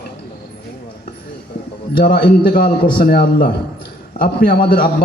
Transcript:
যারা ইন্তেকাল করছেন, আল্লাহ আপনি আমাদের আব্বা।